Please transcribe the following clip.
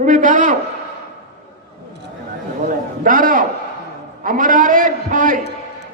তুমি দাঁড়াও, দাঁড়াও। আমার আরেক ভাই।